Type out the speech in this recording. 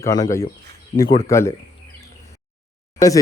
കാണാൻ കഴിയും. ഇനി കൊടുക്കാല്ലേ.